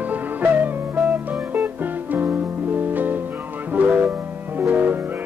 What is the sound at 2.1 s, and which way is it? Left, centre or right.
Music, right.